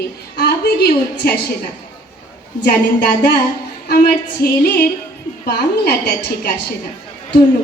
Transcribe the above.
আবেগে উচ্ছ্বাসে না। জানেন দাদা, আমার ছেলের বাংলাটা ঠিক আসে না। ধন্যবাদ।